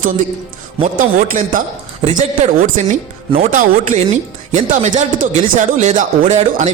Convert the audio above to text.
మొత్తం ఓట్లెంత, rejected oats ఎన్ని, నోటా ఓట్లు ఎన్ని, ఎంత మెజారిటీతో గెలిచాడు లేదా ఓడాడు అనే.